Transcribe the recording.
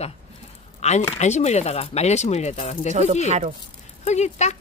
안 심으려다가 말려 심으려다가 근데 저도 바로. 흙이 딱.